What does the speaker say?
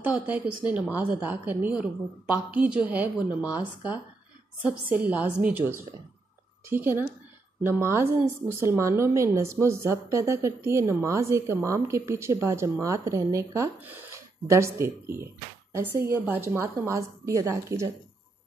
होता है कि उसने नमाज अदा करनी और वो पाकी जो है वो नमाज का सबसे लाजमी जुज़्व है, ठीक है ना। नमाज मुसलमानों में नज़्म ज़ब्त पैदा करती है। नमाज एक इमाम के पीछे बाजमात रहने का दर्स देती है। ऐसे ही बाजमात नमाज भी अदा की जाती।